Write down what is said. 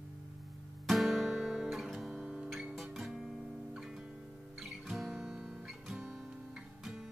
(no speech)